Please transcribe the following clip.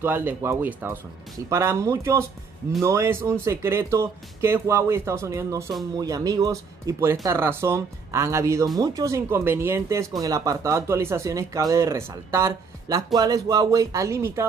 De Huawei y Estados Unidos. Y para muchos no es un secreto que Huawei y Estados Unidos no son muy amigos y por esta razón han habido muchos inconvenientes con el apartado de actualizaciones, cabe de resaltar, las cuales Huawei ha limitado.